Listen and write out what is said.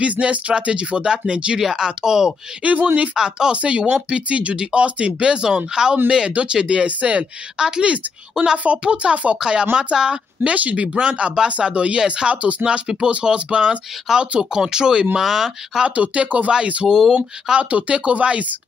Business strategy for that Nigeria at all. Even if at all say you wan pity Judy Austin based on how May Edochie dey excel, at least una for put her for Kayamata, make she be brand ambassador. Yes, how to snatch people's husbands, how to control a man, how to take over his home, how to take over his.